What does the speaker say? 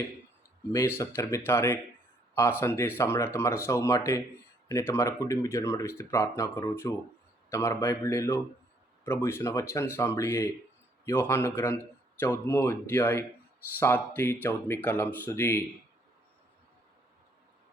મે 17મી તારીખ. આ સંદેશ સાંભળનાર તમારા સૌ માટે અને તમારા કુટુંબીજનો માટે વિશેષ પ્રાર્થના કરું છું. તમારા બાઇબલ લઈ લો, પ્રભુ ઈસુના વચન સાંભળીએ. યોહાન ગ્રંથ 14મો અધ્યાય, 7થી 14મી કલમ સુધી.